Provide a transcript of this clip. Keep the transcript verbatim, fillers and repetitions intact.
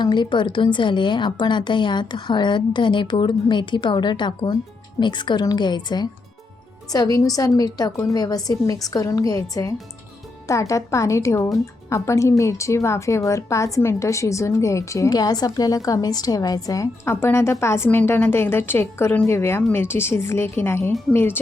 चांगली परतून झाली आहे. आपण आता यात हळद, धनेपूड, मेथी पावडर टाकून मिक्स करून घ्यायचं आहे. चवीनुसार मीठ टाकून व्यवस्थित मिक्स करून घ्यायचं आहे. ताटात पाणी ठेवून आपण ही मिरची वाफेवर पाच मिनटं शिजून घ्यायची. गॅस आपल्याला कमीच ठेवायचा आहे. आपण आता पाच मिनिटानंतर एकदा चेक करून घेऊया मिरची शिजली की नाही. मिरची.